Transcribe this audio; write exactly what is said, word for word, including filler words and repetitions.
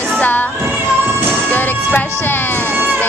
Good expression.